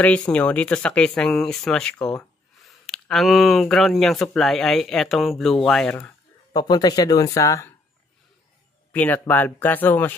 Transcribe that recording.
Trace nyo dito sa case ng Smash ko, ang ground niyang supply ay etong blue wire. Papunta siya doon sa peanut bulb. Kaso